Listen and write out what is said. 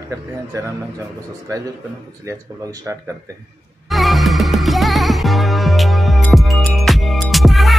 करते हैं। चैनल में चैनल को सब्सक्राइब जरूर करना। तो चलिए आज का ब्लॉग स्टार्ट करते हैं।